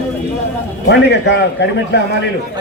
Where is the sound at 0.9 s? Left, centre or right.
Left.